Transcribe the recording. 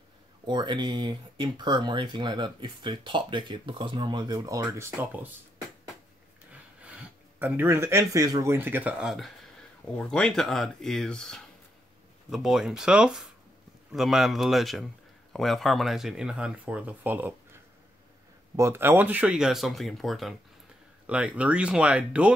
or any imperm or anything like that if they top deck it, because normally they would already stop us. And during the end phase, we're going to get to add. What we're going to add is the boy himself, the man, the legend. And we have Harmonizing in hand for the follow-up. But I want to show you guys something important. Like, the reason why I don't